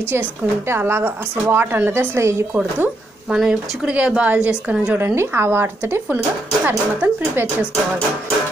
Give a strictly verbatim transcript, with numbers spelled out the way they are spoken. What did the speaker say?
చేసుకుంటే అలాగ అసలు వాటర్ అన్నది అసలు వేయకూడదు. మనం చిక్కుడుకాయ బాయిల్ చేసుకున్నాం చూడండి, ఆ వాటర్ తోటి ఫుల్గా కర్రీ మొత్తం ప్రిపేర్ చేసుకోవాలి.